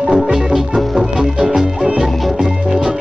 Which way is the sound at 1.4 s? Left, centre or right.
Right.